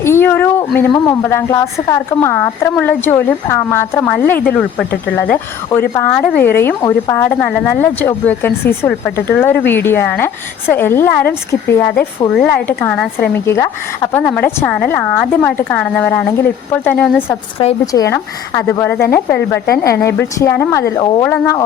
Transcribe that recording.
ഈ ഒരു മിനിമം ഒമ്പതാം ക്ലാസ്സുകാർക്ക് മാത്രമുള്ള ജോലി മാത്രമല്ല ഇതിൽ ഉൾപ്പെട്ടിട്ടുള്ളത്. ഒരുപാട് പേരെയും ഒരുപാട് നല്ല നല്ല ജോബ് വേക്കൻസീസ് ഉൾപ്പെട്ടിട്ടുള്ള ഒരു വീഡിയോ ആണ്. സോ എല്ലാവരും സ്കിപ്പ് ചെയ്യാതെ ഫുള്ളായിട്ട് കാണാൻ ശ്രമിക്കുക. അപ്പോൾ നമ്മുടെ ചാനൽ ആദ്യമായിട്ട് കാണുന്നവരാണെങ്കിൽ ഇപ്പോൾ തന്നെ ഒന്ന് സബ്സ്ക്രൈബ് ചെയ്യണം. അതുപോലെ തന്നെ bell button enable ചെയ്യാനും അതിൽ ഓൾ എന്ന